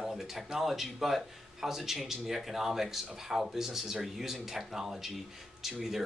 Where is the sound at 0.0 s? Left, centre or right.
Centre.